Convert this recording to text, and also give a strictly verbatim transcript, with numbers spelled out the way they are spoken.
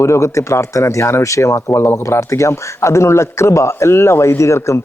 പൗരോഹിത്യ പ്രാർത്ഥന ധ്യാന വിഷയമാക്കുമ്പോൾ നമുക്ക് പ്രാർത്ഥിക്കാം. അതിനുള്ള കൃപ എല്ലാ വൈദികർക്കും.